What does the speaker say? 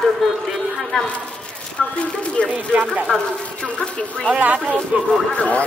Từ 1 đến 2 năm. Học sinh tốt nghiệp được cấp bằng trung cấp chính quy theo quy định của Bộ Lao động.